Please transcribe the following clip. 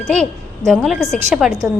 దొంగలకు శిక్ష పడుతుంది.